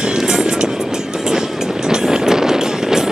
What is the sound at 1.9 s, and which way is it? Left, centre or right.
Vehicle, centre.